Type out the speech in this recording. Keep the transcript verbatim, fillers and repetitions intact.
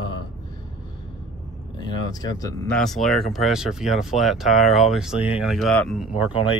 Uh, you know, it's got the nice little air compressor. If you got a flat tire, obviously you ain't gonna go out and work on eight.